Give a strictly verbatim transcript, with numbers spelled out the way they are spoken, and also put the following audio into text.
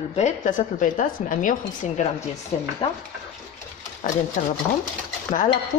البيض، ثلاثة البيضات مع مية وخمسين غرام ديال السنيده، غادي نطربهم مع la.